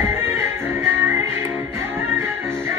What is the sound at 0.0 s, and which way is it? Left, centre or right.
Music, centre.